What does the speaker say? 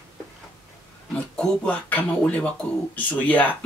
Mkubwa kama ule wa kuzuia.